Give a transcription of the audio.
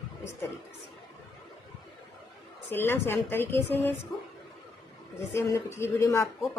इस तरीके से सिलना सेम तरीके से है इसको, जैसे हमने पिछली वीडियो में आपको।